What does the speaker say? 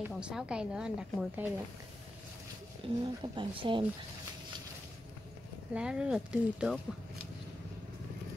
Còn 6 cây nữa, anh đặt 10 cây nữa. Các bạn xem, lá rất là tươi tốt.